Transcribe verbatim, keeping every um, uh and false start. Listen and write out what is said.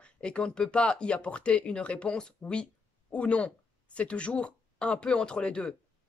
et qu'on ne peut pas y apporter une réponse oui ou non. C'est toujours un peu entre les deux.